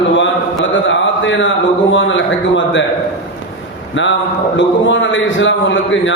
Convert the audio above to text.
சொல்வான், லகத் ஆத்தேனா லுக்மான் அல் ஹிக்மத்த, நாம் லுக்மான் அலைஹிஸ்ஸலாம் அவர்களுக்கு.